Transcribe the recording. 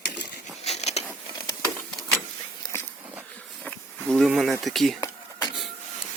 Були в мене такі.